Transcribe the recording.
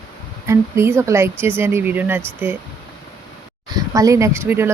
And please ఒక like చేసేయండి ఈ వీడియో నచ్చితే. మళ్ళీ నెక్స్ట్ వీడియోలో.